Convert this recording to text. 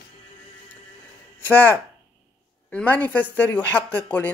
فال manifesteur يحقق.